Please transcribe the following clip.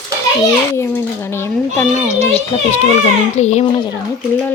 ఏది ఏమైనా కానీ, ఎంతన్నా ఉంది, ఎట్లా ఫెస్టివల్ కానీ, ఇంట్లో ఏమైనా జరగని పిల్లలు.